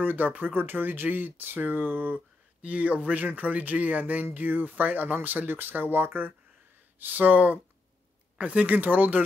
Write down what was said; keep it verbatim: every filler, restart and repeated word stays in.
The prequel trilogy to the original trilogy, and then you fight alongside Luke Skywalker. So I think in total there's